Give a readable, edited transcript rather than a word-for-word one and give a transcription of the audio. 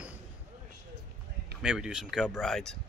Maybe do some cub rides.